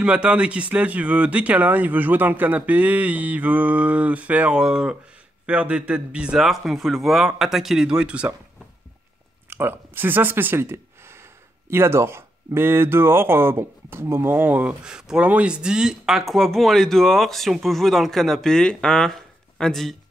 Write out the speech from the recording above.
Le matin, dès qu'il se lève, il veut des câlins, il veut jouer dans le canapé, il veut faire des têtes bizarres, comme vous pouvez le voir, attaquer les doigts et tout ça. Voilà, c'est sa spécialité. Il adore. Mais dehors, bon, pour le moment, il se dit, à quoi bon aller dehors si on peut jouer dans le canapé, hein, dit.